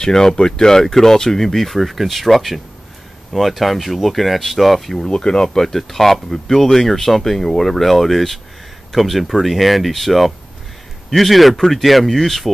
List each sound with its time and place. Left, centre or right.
0.0 s speech: centre
5.0 s speech: centre